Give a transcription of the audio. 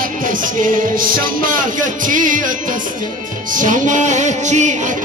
اتس کیت۔ شمع گچھی اتس کیت۔ شمع ہچی۔